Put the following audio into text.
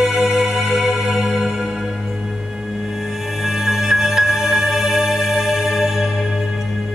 (no speech)